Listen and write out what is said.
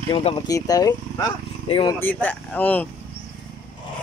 Di mo ka makita eh. Ha? Di ko makita. Oh.